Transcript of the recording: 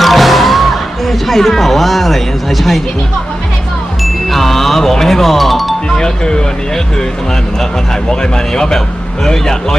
เอ๊ะใช่หรือเปล่าว่าอะไรเงี้ยใช่ใช่จริงด้วย บอกว่าไม่ให้บอก อ๋อบอกไม่ให้บอก ทีนี้ก็คือวันนี้ก็คือจะมาเหมือนมาถ่าย vlog อะไรมานี้ว่าแบบเอออยากเรา